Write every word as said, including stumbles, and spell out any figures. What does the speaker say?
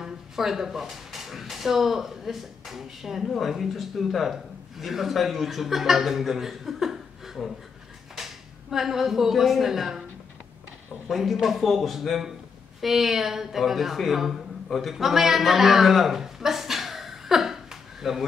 For the book. So, this, oh, shit. No, you just do that. Di ba sa YouTube yung mga ganun-ganun? Oh. Manual focus Hindi. Na lang. Oh, kung hindi ma-focus, then Fail. Teka oh, they lang. Fail. Oh. Oh, di Mamaya na lang. mamaya Na lang. Basta. Alam mo.